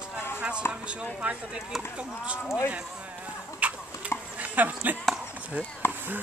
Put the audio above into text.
Gaat ze dan weer zo hard dat ik weer de tong op de schoenen heb?